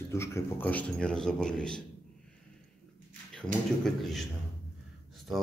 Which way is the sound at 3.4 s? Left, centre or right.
Centre.